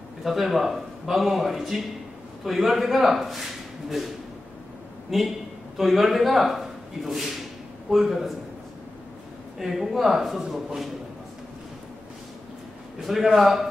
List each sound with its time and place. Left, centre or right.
0.2 s a man's voice: centre
5.1 s a man's voice: centre
9.6 s speech: centre
13.0 s a man's voice: centre